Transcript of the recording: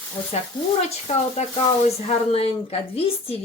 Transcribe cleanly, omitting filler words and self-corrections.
Оця курочка отака ось гарненька, 200.